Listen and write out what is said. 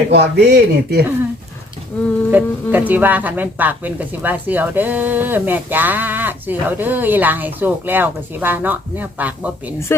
ขออกดีนี่ติ ก็สิว่าคันแม่นปากเป็นก็สิว่าซื้อเอาเด้อแม่จ๋าซื้อเอาเด้ออีหลาให้โชคแล้วก็สิว่าเนาะแนวปากบ่เป็น